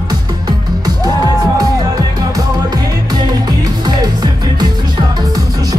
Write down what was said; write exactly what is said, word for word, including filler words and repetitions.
Wenn es mal wieder länger dauert, geht nicht, gibt's nicht. Sind wir dir zu stark, bist du zu